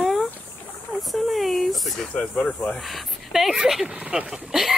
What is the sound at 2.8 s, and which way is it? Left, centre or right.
Speech, centre.